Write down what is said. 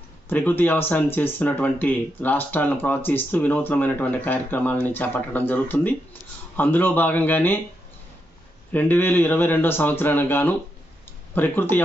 ప్రకృతి వ్యవసాయం చేస్తున్నటువంటి రాష్ట్రాలను ప్రోత్సహిస్తూ వినూత్నమైనటువంటి కార్యక్రమాలని చేపట్టడం జరుగుతుంది. అందులో భాగంగానే 2022 సంవత్సరానికి గాను ప్రకృతి.